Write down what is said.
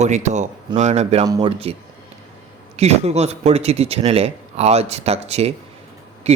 গঠিত নয়নাভিরাম মসজিদ। কিশোরগঞ্জ পরিচিতি চ্যানেলে আজ থাকছে।